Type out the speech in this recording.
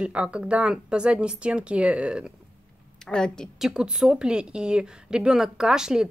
А когда по задней стенке текут сопли и ребенок кашляет,